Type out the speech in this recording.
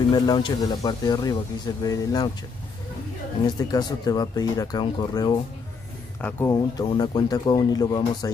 Primer launcher de la parte de arriba que dice BLLauncher. En este caso te va a pedir acá un correo account o una cuenta account y lo vamos a